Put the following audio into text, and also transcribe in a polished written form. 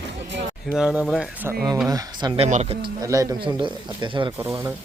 ഇതാണ് നമ്മുടെ Sunday market. എല്ലാ ഐറ്റംസും ഉണ്ട്, അത്യാവശ്യം വിലക്കുറവാണ്.